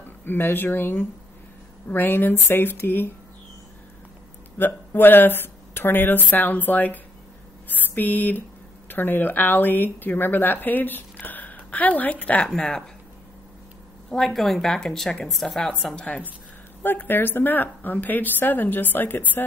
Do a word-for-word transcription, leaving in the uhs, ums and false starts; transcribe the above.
Measuring, rain and safety, the, what a tornado sounds like, speed, tornado alley. Do you remember that page? I liked that map. I like going back and checking stuff out sometimes. Look, there's the map on page seven, just like it said.